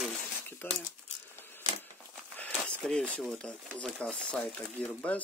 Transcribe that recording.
Из Китая. Скорее всего, это заказ с сайта GearBest.